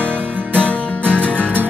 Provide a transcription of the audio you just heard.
(no speech)